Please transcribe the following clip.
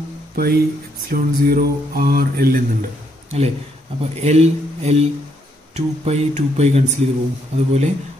Pi epsilon 0 R L എന്നുണ്ട്, അല്ലേ? അപ്പോൾ L L 2 pi 2 pi cancel ചെയ്ത് പോകും. അതുപോലെ.